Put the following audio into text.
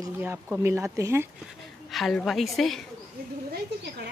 ये आपको मिलाते हैं हलवाई से।